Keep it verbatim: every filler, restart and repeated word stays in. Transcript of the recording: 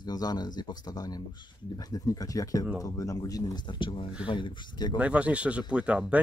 Związane z jej powstawaniem. Już nie będę wnikać jakie, bo No. to by nam godziny nie starczyło na nagrywanie tego wszystkiego. Najważniejsze, że płyta będzie.